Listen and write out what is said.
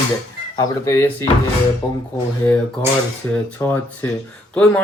જાય. આપણે તો એસી છે, પંખો છે, ઘર છે, છત છે, તોય.